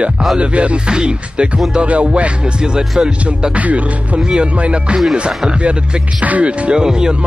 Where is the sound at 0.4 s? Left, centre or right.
Right.